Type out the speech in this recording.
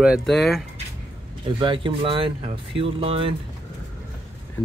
Right there, a vacuum line, a fuel line. And